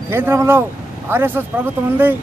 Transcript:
కేంద్రంలో ఆర్ఎస్ఎస్ ప్రభుత్వం ఉంది.